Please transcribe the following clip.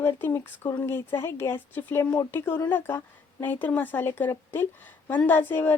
वरती मिक्स करून घ्यायचं आहे. गॅसची फ्लेम मोठी करू नका, नाहीतर मसाले करपतील. मंद आचेवर.